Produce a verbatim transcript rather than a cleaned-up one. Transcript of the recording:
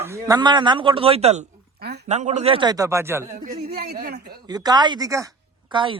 ನನ್ ಮನೆ ನನ್ ಕೊಟ್ಟದ್ದು ಹೋಯ್ತಲ್, ನನ್ ಕೊಟ್ಟದ್ದು ಎಷ್ಟು ಆಯ್ತಲ್ಲ ಬಾಜಲ್. ಇದು ಕಾಯಿ, ಇದೀಗ ಕಾಯಿ.